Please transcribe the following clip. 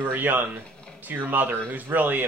Were young to your mother, who's really a